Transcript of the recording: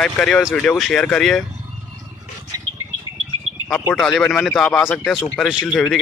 Subscribe करिए और इस वीडियो को शेयर करिए। आपको ट्राली बनवानी तो आप आ सकते हैं super steel fabric.